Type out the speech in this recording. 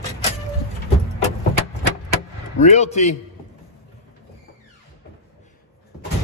Realty.